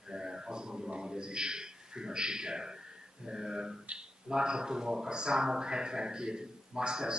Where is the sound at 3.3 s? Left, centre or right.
Centre.